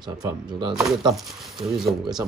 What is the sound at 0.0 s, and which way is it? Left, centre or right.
Speech, centre.